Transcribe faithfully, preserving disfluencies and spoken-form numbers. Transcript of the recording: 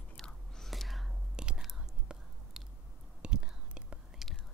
Inaudible, inaudible, inaudible.